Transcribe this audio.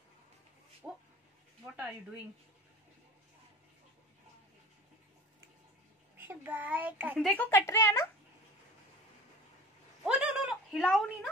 Oh, what are you doing? देखो cut रहे हैं ना। ओ no no no, हिलाओ नहीं ना।